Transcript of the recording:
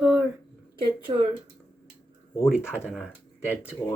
All. That's all. All이 다잖아. That's all.